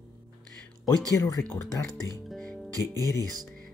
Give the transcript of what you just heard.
Hoy quiero recordarte que eres